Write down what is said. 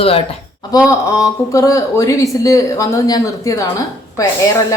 വേട്ടെ. അപ്പോൾ കുക്കർ ഒരു വിസിൽ വന്നത് ഞാൻ നിർത്തിയതാണ്. ഇപ്പോൾ എയറെല്ലാം.